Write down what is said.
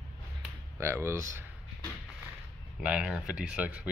That was 956.